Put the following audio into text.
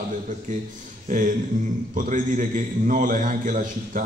Perché potrei dire che Nola è anche la città.